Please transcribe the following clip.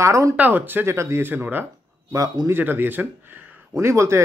কারণটা হচ্ছে যেটা দিয়েছেন ওরা, বা উনি যেটা দিয়েছেন, উনি বলতে